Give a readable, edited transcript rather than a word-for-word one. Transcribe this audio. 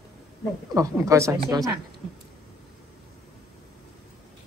嚟。哦，唔該晒，唔該晒。